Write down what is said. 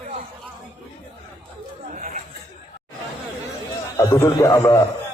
আর দুজনকে আমরা।